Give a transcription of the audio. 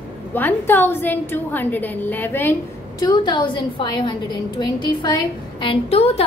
1211, 2525 and